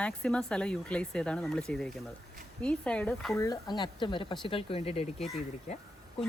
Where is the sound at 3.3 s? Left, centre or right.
Centre.